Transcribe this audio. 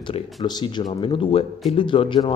3, l'ossigeno a meno 2 e l'idrogeno